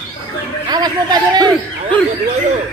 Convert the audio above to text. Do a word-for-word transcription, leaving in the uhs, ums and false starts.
Awas mau diri. Awas dua itu.